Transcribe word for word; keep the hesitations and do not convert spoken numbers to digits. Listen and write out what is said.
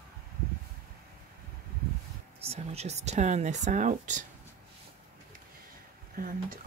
So I'll just turn this out, and